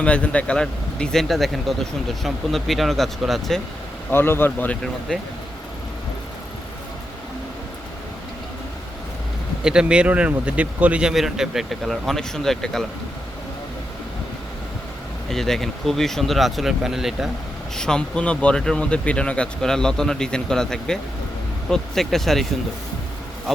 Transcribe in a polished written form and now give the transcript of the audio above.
Magenta colour, ডিজাইনটা দেখেন কত সুন্দর, সম্পূর্ণ পিটানো কাজ করা আছে অল ওভার বডিটার মধ্যে। এটা মেরুনের মধ্যে, ডিপ কলিজা মেরুন টাইপের একটা কালার, অনেক সুন্দর একটা কালার। এই যে দেখেন খুবই সুন্দর আঁচলের প্যানেল, এটা সম্পূর্ণ বডিটার মধ্যে পিটানো কাজ করা, লতানো ডিজাইন করা থাকবে। প্রত্যেকটা শাড়ি সুন্দর।